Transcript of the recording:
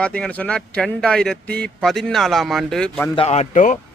பார்த்தீங்கன்னு சொன்னால் 2014ஆம் ஆண்டு வந்த ஆட்டோ.